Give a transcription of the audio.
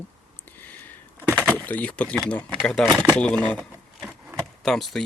Тобто їх потрібно, коли вона там стоїть.